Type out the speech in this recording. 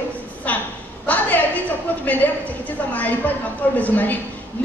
Sana. Baada ya vita kuwa tumeendelea kuteketeza mahali pale na mfalme Zumaridi.